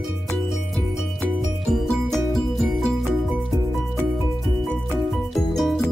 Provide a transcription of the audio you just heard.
(no speech)